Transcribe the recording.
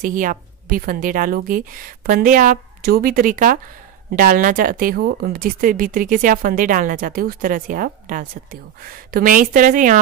से ही आप भी फंदे डालोगे। फंदे आप जो भी तरीका डालना चाहते हो, जिस भी तरीके से आप फंदे डालना चाहते हो उस तरह से आप डाल सकते हो। तो मैं इस तरह से यहाँ।